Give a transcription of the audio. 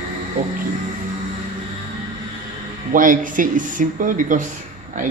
Okay, why I say it's simple? Because I